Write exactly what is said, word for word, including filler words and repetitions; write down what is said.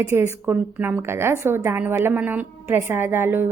చేసుకుంటున్నాం కదా, సో దానివల్ల మనం ప్రసాదాలు.